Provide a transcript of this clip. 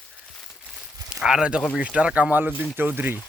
আর এই দেখো মিস্টার কামাল উদ্দিন চৌধুরী।